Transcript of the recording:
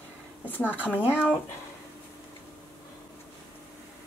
It's not coming out.